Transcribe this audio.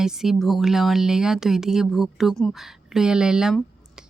আইসি ভোগ লওয়ার লেগা। তো এদিকে ভোগ টোগ লইয়া লাইলাম।